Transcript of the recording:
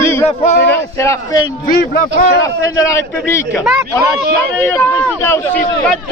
Vive la France! C'est la fin. Vive la France! C'est la fin de la République. On n'a jamais eu un président aussi.